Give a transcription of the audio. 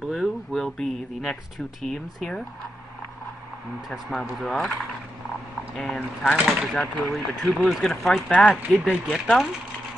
Blue will be the next two teams here. And test marbles are off. And Timewarpers out too early, but True Blue is going to fight back. Did they get them?